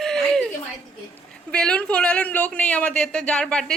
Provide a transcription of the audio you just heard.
Balloon ফোলানোর লোক নেই আমাদের, তো যার বার্থডে।